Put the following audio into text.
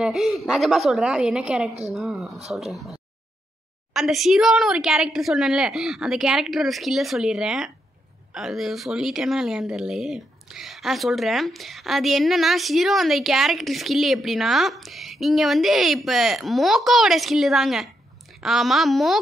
நிஜமாக சொல்கிறேன். அது என்ன கேரக்டர்னா சொல்கிறேன். அந்த ஷிரோன்னு ஒரு கேரக்டர் சொன்னேன்ல, அந்த கேரக்டரோட ஸ்கில்லை சொல்லிடுறேன். அது சொல்லிட்டேன்னா இல்லையான்னு தெரியலையே. சொல்கிறேன். அது என்னென்னா, ஷிரோ அந்த கேரக்டர் ஸ்கில் எப்படின்னா, நீங்கள் வந்து இப்போ மோக்கோவோட ஸ்கில்லு தாங்க. ஆமாம்.